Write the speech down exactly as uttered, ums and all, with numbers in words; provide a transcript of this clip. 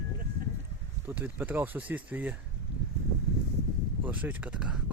Тут від Петра в сусідстві є лошичка така.